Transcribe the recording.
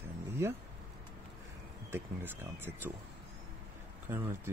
Hier und decken das Ganze zu. Können wir